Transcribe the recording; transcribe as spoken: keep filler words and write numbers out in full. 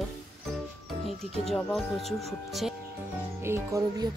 এইদিকে জবাও প্রচুর ফুটছে। এই করবীয়।